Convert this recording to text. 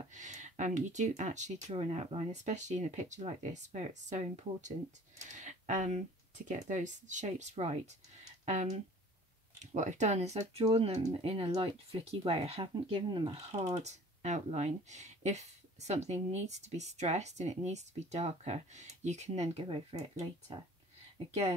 You do actually draw an outline, especially in a picture like this where it's so important to get those shapes right. What I've done is I've drawn them in a light flicky way. I haven't given them a hard outline. If something needs to be stressed and it needs to be darker, you can then go over it later. Again,